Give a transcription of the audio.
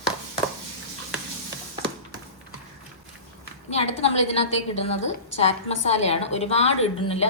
ഇനി അടുത്ത് നമ്മൾ ഇതിനകത്തേക്ക് ഇടുന്നത് ചാറ്റ് മസാലയാണ്. ഒരുപാട് ഇടുന്നില്ല.